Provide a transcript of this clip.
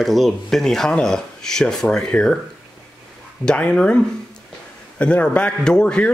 Like a little Benihana chef right here. Dining room. And then our back door here,